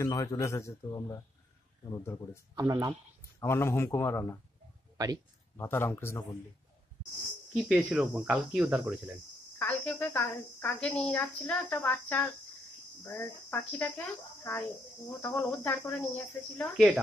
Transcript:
হয়ে চলে এসেছে, তো আমরা এখন উদ্ধার করেছি। আপনার নাম? আমার নাম হোমকুমার রানা। বাড়ি? ভাতা রামকৃষ্ণপল্লী। কি পেয়েছিল কাল, কি উদ্ধার করেছিলেন? কালকে ওকে কাকে নিয়ে যাচ্ছিল একটা বাচ্চা পাখিটাকে, আর ও তখন উদ্ধার করে নিয়ে এসেছিল। কে এটা?